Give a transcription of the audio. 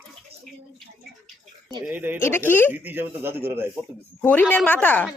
এটা কি? স্মৃতি হিসাবে তো জাদুঘরে রায় কত কিছু। হরিণের মাথা।